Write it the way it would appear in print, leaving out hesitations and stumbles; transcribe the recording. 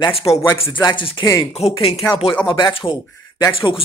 Lax bro Rex, the Lax just came. Cocaine cowboy on my back coat. Back coat, cause.